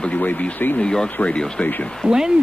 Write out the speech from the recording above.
WABC, New York's radio station. When